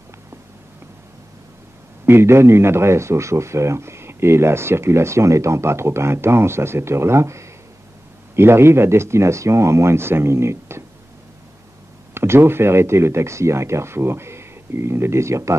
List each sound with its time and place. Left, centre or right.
2.0 s a man's voice: right
12.1 s a man's voice: right